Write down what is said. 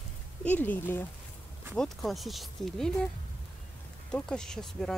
И лилии. Вот классические лилии. Только еще собираю.